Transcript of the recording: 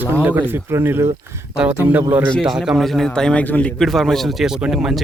లేకుంటే ఫిప్రోనిల్, తర్వాత ఇమిడాక్లోప్రిడ్ ఆ కాంబినేషన్, థైమాక్సిన్ లిక్విడ్ ఫార్మేషన్ చేసుకుంటే మంచి.